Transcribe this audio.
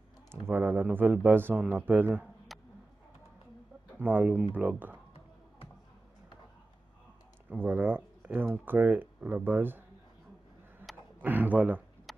Voilà, la nouvelle base, on appelle Maloum Blog. Voilà, et on crée la base. Voilà.